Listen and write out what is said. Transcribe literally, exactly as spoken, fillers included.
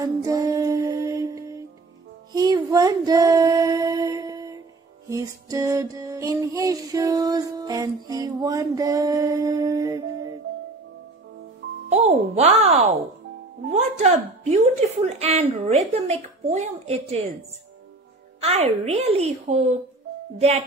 Wondered, he wondered, he stood in his shoes and he wondered. Oh wow! What a beautiful and rhythmic poem it is. I really hope that